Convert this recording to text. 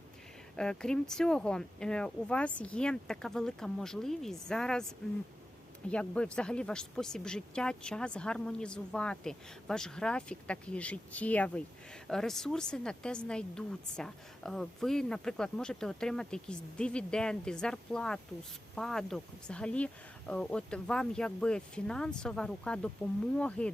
Крім цього, у вас є така велика можливість зараз, якби взагалі ваш спосіб життя, час гармонізувати, ваш графік такий життєвий. Ресурси на те знайдуться. Ви, наприклад, можете отримати якісь дивіденди, зарплату, спадок. Взагалі, от вам якби фінансова рука допомоги.